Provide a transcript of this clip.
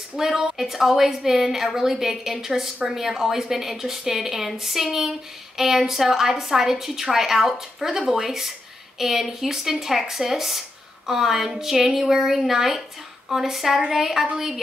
Little. It's always been a really big interest for me. I've always been interested in singing, and so I decided to try out for The Voice in Houston, Texas on January 9th on a Saturday, I believe.